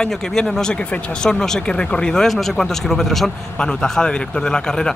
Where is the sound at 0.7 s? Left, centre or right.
Left.